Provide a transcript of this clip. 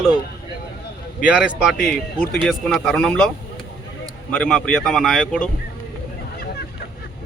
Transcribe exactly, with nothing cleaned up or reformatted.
BRS party పూర్తి చేసుకున్న తరుణంలో మరి మా ప్రియతమ నాయకుడు.